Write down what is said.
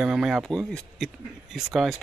में मैं आपको इसका।